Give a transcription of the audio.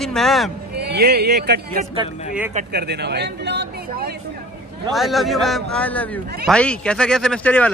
Ma'am. ये cut कर देना भाई। I love you ma'am, I love you. भाई कैसा गया सेमेस्टर ये वाला?